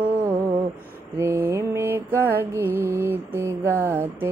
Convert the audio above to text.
प्रेम का गीत गाते।